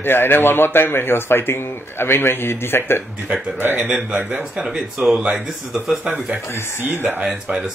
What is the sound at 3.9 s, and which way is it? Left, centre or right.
Speech, centre.